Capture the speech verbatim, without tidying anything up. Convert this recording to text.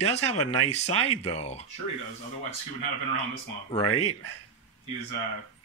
Does have a nice side, though. Sure he does. Otherwise, he would not have been around this long. Right? He is uh,